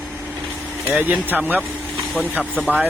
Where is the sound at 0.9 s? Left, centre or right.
Right.